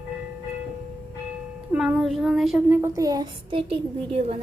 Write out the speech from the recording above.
মানুষজন এসব নিয়ে কত অ্যাস্থেটিক ভিডিও বানায়।